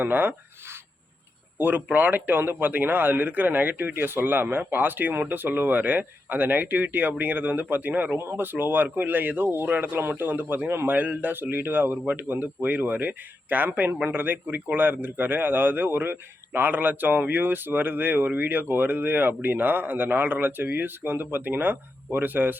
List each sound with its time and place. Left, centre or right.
0.0 s speech: right
1.5 s speech: right
8.2 s speech: right
8.4 s speech: right